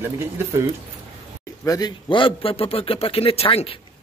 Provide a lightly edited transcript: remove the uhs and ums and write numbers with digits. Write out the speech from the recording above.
Let me get you the food. Ready? Whoa, get back in the tank.